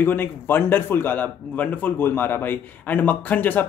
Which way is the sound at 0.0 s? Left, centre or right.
Left.